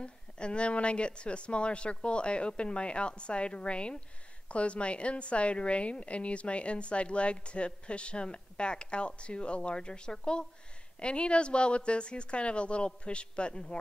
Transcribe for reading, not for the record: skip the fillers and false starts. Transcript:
And then when I get to a smaller circle, I open my outside rein, close my inside rein, and use my inside leg to push him back out to a larger circle. And he does well with this. He's kind of a little push button horse.